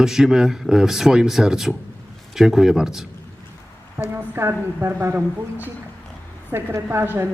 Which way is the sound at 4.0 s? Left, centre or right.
Right.